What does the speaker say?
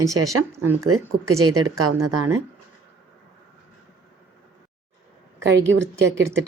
അതിന് ശേഷം നമുക്കിത് കുക്ക് ചെയ്തെടുക്കാവുന്നതാണ്. കഴുകി വൃത്തിയാക്കി എടുത്തിട്ട്.